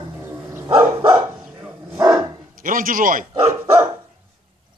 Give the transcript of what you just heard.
Ирон чужой.